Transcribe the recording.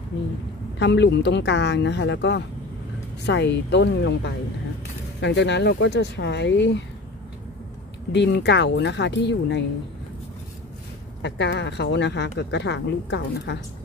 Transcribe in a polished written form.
นี่ทำหลุมตรงกลางนะคะแล้วก็ ใส่ต้นลงไปนะคะหลังจากนั้นเราก็จะใช้ ดินเก่านะคะที่อยู่ใน ตะกร้าเขานะคะกับกระถางลูกเก่านะคะ